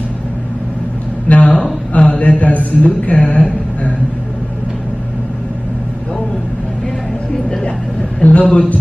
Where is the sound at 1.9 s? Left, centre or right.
Left.